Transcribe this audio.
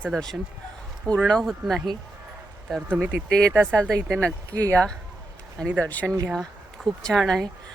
दर्शन पूर्ण होत नाही. तर तुम्ही तिथे येत असाल तर इथे नक्की या आणि दर्शन घ्या, खूप छान आहे.